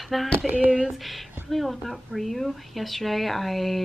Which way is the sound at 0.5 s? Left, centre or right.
Right.